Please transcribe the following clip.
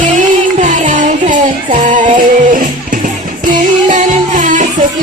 ยิ้มพาเราเพลินใจ ยิ้มนั้นพาสุข